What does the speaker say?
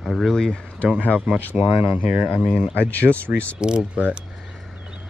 I really don't have much line on here. I mean, I just re-spooled, but